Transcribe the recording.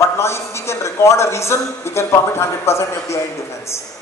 But now if we can record a reason, we can permit 100% FDI in defense.